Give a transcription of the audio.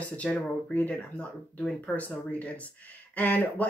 Just a general reading. I'm not doing personal readings. And what